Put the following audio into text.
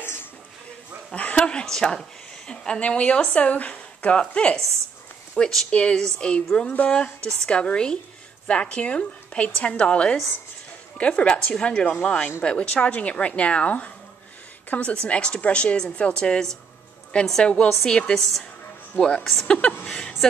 All right, Charlie. And then we also got this, which is a Roomba Discovery vacuum. Paid $10. You go for about $200 online, but we're charging it right now. Comes with some extra brushes and filters. And so we'll see if this works. So.